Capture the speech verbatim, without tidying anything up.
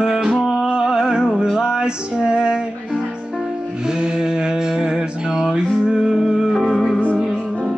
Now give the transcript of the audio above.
Nevermore will I say there's no use.